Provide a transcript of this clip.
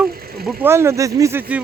Буквально десь місяців.